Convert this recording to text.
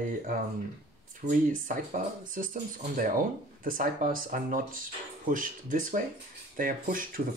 three sidebar systems on their own. The sidebars are not pushed this way, they are pushed to the